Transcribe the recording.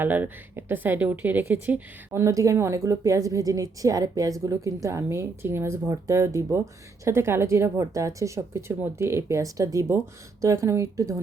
Colour একটা সাইডে উঠিয়ে রেখেছি। অন্যদিকে আমি অনেকগুলো পেঁয়াজ ভেজে নিচ্ছি, আর পেঁয়াজগুলো কিন্তু আমি চিংড়ি মাছ ভর্তাও দিব, সাথে কালো জিরা ভর্তা আছে, সব কিছুর মধ্যে এই পেঁয়াজটা দিব। তো এখন আমি একটু।